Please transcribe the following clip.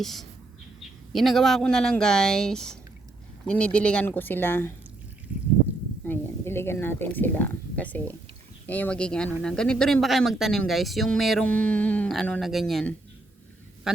Ginagawa ko na lang, guys. Dinidiligan ko sila. Ayan, diligan natin sila. Kasi, yan yung magiging ano na. Ganito rin ba kayo magtanim, guys? Yung merong ano na ganyan.